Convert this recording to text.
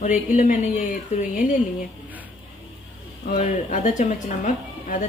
और 1 किलो मैंने ये तुरइयाँ ले ली हैं और आधा चम्मच नमक, आधा।